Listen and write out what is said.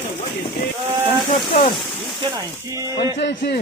75. 380. 85.